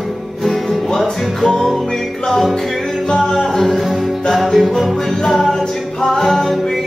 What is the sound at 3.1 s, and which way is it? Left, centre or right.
Music, left.